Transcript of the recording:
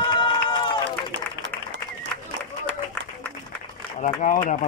Para acá ahora, para